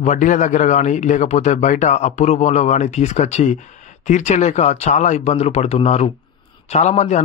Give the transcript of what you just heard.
వడ్డీల దగ్గర కానీ లేకపోతే బయట అప్పు రూపంలో కానీ తీసుకొచ్చి తీర్చలేక చాలా ఇబ్బందులు పడుతున్నారు. చాలామంది.